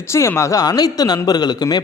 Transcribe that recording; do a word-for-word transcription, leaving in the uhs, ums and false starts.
நிச்சயமாக அனைத்து நண்பர்களுக்குமே.